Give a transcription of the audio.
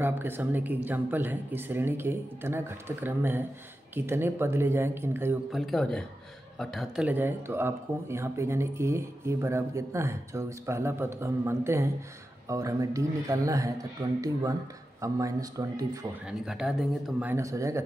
आपके सामने एक एग्जाम्पल है कि श्रेणी के इतना घटते क्रम में है, कितने पद ले जाएं कि इनका योगफल क्या हो जाए, 78 ले जाए। तो आपको यहाँ पे यानी ए बराबर कितना है 24, पहला पद को हम मानते हैं और हमें डी निकालना है तो 21 और माइनस 24 यानी घटा देंगे तो माइनस हो जाएगा।